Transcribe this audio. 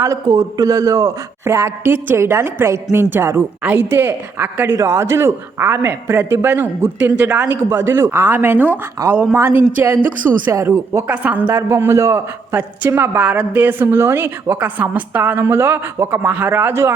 కోర్టులలో practice చేయడానికి ప్రయత్నించారు. అయితే అక్కడి రాజులు ఆమె ప్రతిభను గుర్తించడానికి బదులు ఆమెను అవమానించేందుకు చూశారు. ఒక సందర్భంలో పశ్చిమ భారతదేశంలోని ఒక సంస్థానములో ఒక మహారాజు.